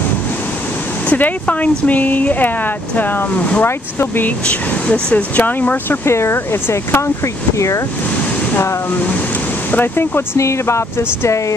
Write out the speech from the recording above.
Today finds me at Wrightsville Beach. This is Johnny Mercer Pier. It's a concrete pier. But I think what's neat about this day